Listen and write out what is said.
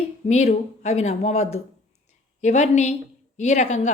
మీరు అవి నమ్మవద్దు. ఎవరిని ఈ రకంగా.